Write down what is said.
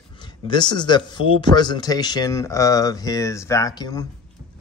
This is the full presentation of his vacuum.